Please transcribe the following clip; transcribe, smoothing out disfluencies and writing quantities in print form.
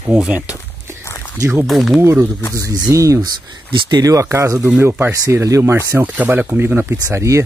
Com o vento. Derrubou o muro dos vizinhos, destelhou a casa do meu parceiro ali, o Marcião, que trabalha comigo na pizzaria.